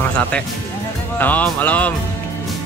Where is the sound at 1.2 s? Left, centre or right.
Centre.